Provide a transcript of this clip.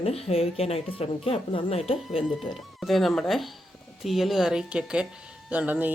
വേവിക്കാനായിട്ട് ശ്രമിക്കുക. അപ്പോൾ നന്നായിട്ട് വെന്തിട്ട് വരും. അതേ നമ്മുടെ തീയൽ കറിക്കൊക്കെ ഇതുണ്ടെന്ന്.